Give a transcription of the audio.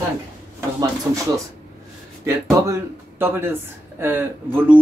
Tank, nochmal zum Schluss. Der doppeltes Volumen.